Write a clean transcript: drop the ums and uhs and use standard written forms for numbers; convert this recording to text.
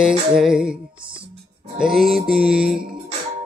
Baby.